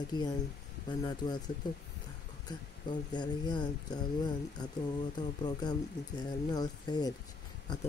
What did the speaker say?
Bagian mana struktur melakukan pencarian calon atau program internal search atau.